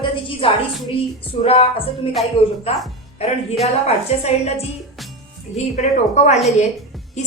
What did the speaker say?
पद्धतीची जाडी सुरी, सुरा असं तुम्ही काही घेऊ शकता, कारण हिराला पाठच्या साईडला जी ही इकडे टोकं वाढलेली आहेत ही.